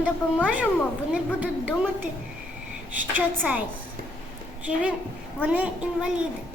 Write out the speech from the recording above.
Допоможемо, вони будуть думати, що вони інваліди.